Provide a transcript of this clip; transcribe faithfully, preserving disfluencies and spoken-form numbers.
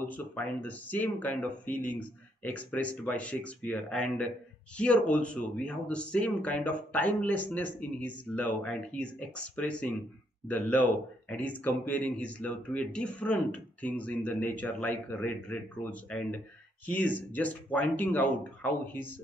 Also find the same kind of feelings expressed by Shakespeare. And here also we have the same kind of timelessness in his love, and he is expressing the love and he is comparing his love to a different things in the nature like red red rose, and he is just pointing out how his.